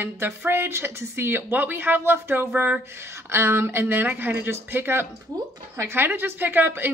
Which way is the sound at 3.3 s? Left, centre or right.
Right.